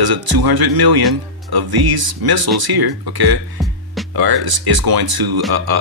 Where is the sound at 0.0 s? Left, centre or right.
Right.